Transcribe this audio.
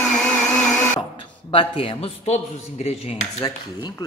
Pronto, batemos todos os ingredientes aqui,